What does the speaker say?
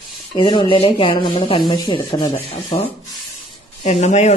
ഇതിനുള്ളിലേക്കാണ് നമ്മൾ കൺമഷി എടുക്കുന്നത്. അപ്പോൾ എണ്ണമയം.